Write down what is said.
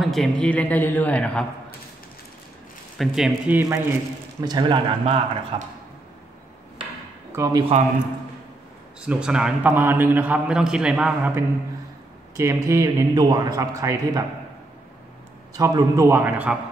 เป็นเกมที่เล่นได้เรื่อยๆนะครับ เป็นเกมที่ไม่ใช้เวลานานมากนะครับ ก็มีความ สนุกสนานประมาณนึงนะครับ ไม่ต้องคิดอะไรมากนะครับ เป็น เกมที่เน้นดวงนะครับ ใครที่แบบ ชอบลุ้นดวงนะครับ